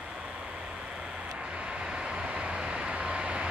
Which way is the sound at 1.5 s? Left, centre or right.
Right.